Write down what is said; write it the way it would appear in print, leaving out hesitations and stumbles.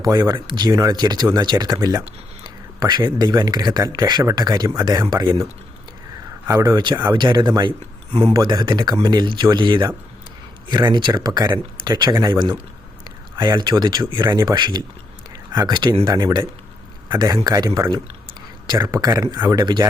പോയവർ ജീവനോടെ തിരിച്ചു വന്ന ചരിത്രമില്ല. പക്ഷേ ദൈവാനുഗ്രഹത്താൽ രക്ഷപ്പെട്ട കാര്യം അദ്ദേഹം പറയുന്നു. അവിടെ വെച്ച് അവിചാരിതമായി മുമ്പ് അദ്ദേഹത്തിന്റെ കമ്പനിയിൽ ജോലി ചെയ്ത ഇറാനി ചെറുപ്പക്കാരൻ രക്ഷകനായി വന്നു. അയാൾ ചോദിച്ചു ഇറാനി ഭാഷയിൽ, അഗസ്റ്റിൻ എന്താണിവിടെ? അദ്ദേഹം കാര്യം പറഞ്ഞു. ചെറുപ്പക്കാരൻ അവിടെ വിചാരണ.